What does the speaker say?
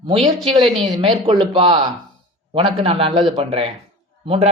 முயற்சிகளை நீ மேற்கொள்ளுப்பா, உனக்கு நான் நல்லது பண்றேன். மூன்றாம்.